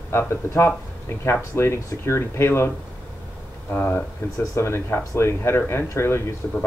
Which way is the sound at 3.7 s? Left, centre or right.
Left.